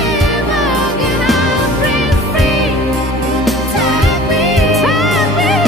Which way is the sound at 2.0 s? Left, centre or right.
Centre.